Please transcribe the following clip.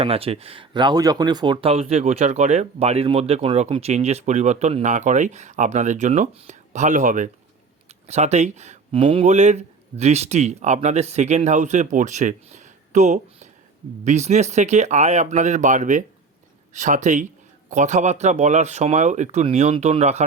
আছে। রাহু যখনই fourth house দিয়ে গোচর করে, বাড়ির মধ্যে কোনো রকম চেঞ্জেস, পরিবর্তন না করাই আপনাদের জন্য ভালো হবে। সাথেই মঙ্গলের দৃষ্টি আপনাদের সেকেন্ড হাউসে পড়ছে, তো বিজনেস থেকে আয় আপনাদের বাড়বে। সাথেই কথাবার্তা বলার সময়ও একটু নিয়ন্ত্রণ রাখার।